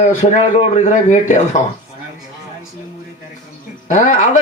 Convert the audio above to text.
ಸೊನ್ಯಾಳಗೌಡ್ರು ಇದ್ರಾಗ ಭೇಟಿ ಅದಾವ. ಅದ.